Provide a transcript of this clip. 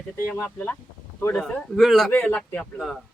त्याच्यामुळे आपल्याला थोडस वेळ लागतो. वेळ लागते आपल्याला. हा.